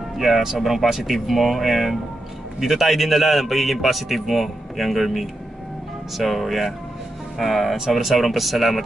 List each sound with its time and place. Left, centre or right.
0.2 s a man's voice: centre